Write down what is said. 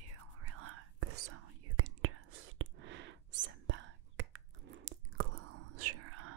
You relax so you can just sit back, close your eyes.